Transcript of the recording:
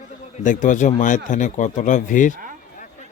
দেখতে পাচ্ছ মায়ের থানে কতটা ভিড়।